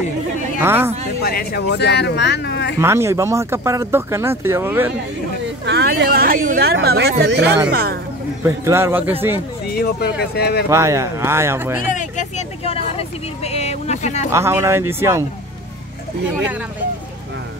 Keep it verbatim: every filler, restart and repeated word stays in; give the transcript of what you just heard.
¿Ah? Se parece a vos, Su hermano. Mami, hoy vamos a acaparar dos canastas, ya va a ver. Ah, le vas a ayudar, va a hacer Claro. trampa. Pues claro, va que sí. Sí, hijo, pero que sea de verdad. Vaya, vaya pues. Mire, ¿qué siente que ahora va a recibir eh, una canasta? Ajá, una bendición. Es una gran bendición.